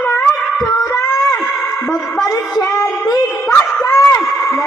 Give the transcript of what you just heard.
نہ چھورا، ببر شیر دی کچھ۔